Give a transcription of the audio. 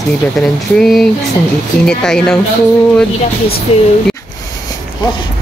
Bibili tayo ng drinks, init tayo ng food. Heat up his food.